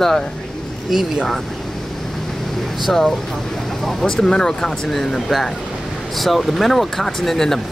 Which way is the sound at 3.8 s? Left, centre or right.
Centre.